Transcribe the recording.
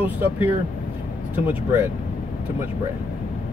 Up here, it's too much bread. Too much bread.